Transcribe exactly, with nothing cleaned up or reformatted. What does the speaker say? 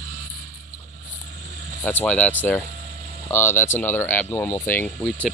That's why that's there. Uh, that's another abnormal thing. We typically